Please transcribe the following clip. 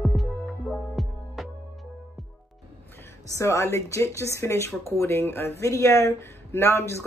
So I legit just finished recording a video. Now I'm just